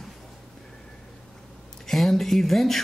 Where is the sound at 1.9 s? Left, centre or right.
Centre.